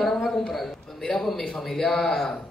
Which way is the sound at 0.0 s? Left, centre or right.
Centre.